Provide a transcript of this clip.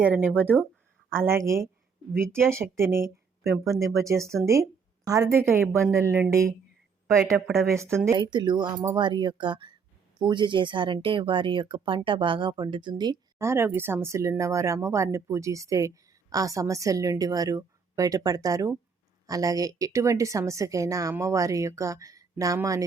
చేరనివ్వదు. అలాగే విద్యాశక్తిని పెంపొందింపజేస్తుంది. ఆర్థిక ఇబ్బందుల నుండి బయటపడవేస్తుంది. రైతులు అమ్మవారి యొక్క పూజ చేశారంటే వారి యొక్క పంట బాగా పండుతుంది. అనారోగ్య సమస్యలు ఉన్నవారు అమ్మవారిని పూజిస్తే ఆ సమస్యల నుండి వారు బయటపడతారు. అలాగే ఎటువంటి సమస్యకైనా అమ్మవారి యొక్క నామాన్ని.